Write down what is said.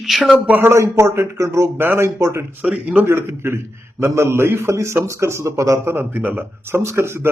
ಶಿಕ್ಷಣ ಬಹಳ ಇಂಪಾರ್ಟೆಂಟ್ ಕಂಡ್ರು, ಜ್ಞಾನ ಇಂಪಾರ್ಟೆಂಟ್. ಸರಿ, ಇನ್ನೊಂದು ಹೇಳ್ತೀನಿ ಕೇಳಿ. ನನ್ನ ಲೈಫಲ್ಲಿ ಸಂಸ್ಕರಿಸಿದ ಪದಾರ್ಥ ನಾನು ತಿನ್ನಲ್ಲ. ಸಂಸ್ಕರಿಸಿದ.